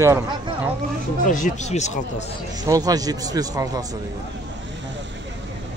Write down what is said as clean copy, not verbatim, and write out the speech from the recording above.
Yarım. Sholqa 75 qaltası. Sholqa 75 qaltası deydi.